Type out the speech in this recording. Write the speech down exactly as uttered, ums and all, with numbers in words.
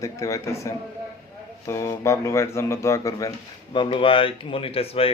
দেখতে পাইতেছেন। তো বাবলু ভাইয়ের জন্য দোয়া করবেন। বাবলু ভাই মনিটাইজ ভাই।